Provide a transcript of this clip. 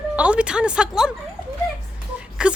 Al bir tane saklan. Kız.